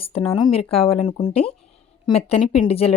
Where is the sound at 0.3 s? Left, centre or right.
Centre.